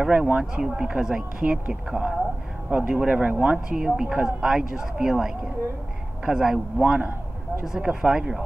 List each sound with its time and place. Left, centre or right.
0.1 s speech: right
0.6 s speech: centre
2.7 s speech: right; by 8.4 s centre